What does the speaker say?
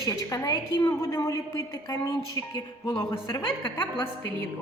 Щечка, на якій ми будемо ліпити камінчики, волога серветка та пластилін.